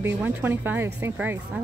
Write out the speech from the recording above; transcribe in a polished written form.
Be $125, same price. I